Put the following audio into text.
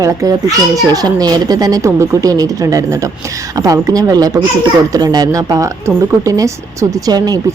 വിളക്ക് കത്തിച്ചതിന് ശേഷം നേരത്തെ തന്നെ തുമ്പിക്കുട്ടി എണീറ്റിട്ടുണ്ടായിരുന്നു കേട്ടോ. അപ്പോൾ അവൾക്ക് ഞാൻ വെള്ളയപ്പൊക്കെ ചുട്ട് കൊടുത്തിട്ടുണ്ടായിരുന്നു. അപ്പോൾ തുമ്പിക്കുട്ടിനെ സുധിച്ചേട്ടനെ ഏൽപ്പിച്ചു.